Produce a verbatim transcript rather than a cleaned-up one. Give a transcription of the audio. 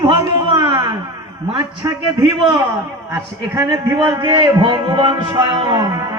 ভগবান মাছাকে ধীবর, আর এখানে ধীবর কে? ভগবান স্বয়ং।